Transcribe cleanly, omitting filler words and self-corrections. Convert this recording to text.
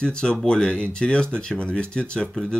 Более интересна, чем инвестиция в предыдущую.